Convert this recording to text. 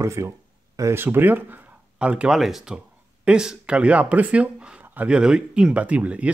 Precio superior al que vale esto. Es calidad-precio a día de hoy imbatible. Y